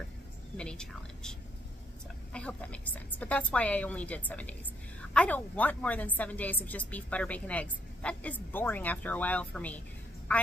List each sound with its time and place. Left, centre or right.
0.6 s a woman's voice: centre
2.3 s a woman's voice: centre